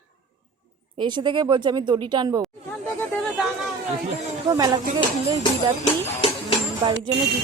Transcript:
এসে থেকে বলছে আমি দড়ি টানবো। তো মেলা থেকে ঘুরে জিলাপি, বাড়ির জন্য।